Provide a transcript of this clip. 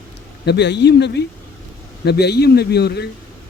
நபி அய்யூப் நபி அவர்கள்.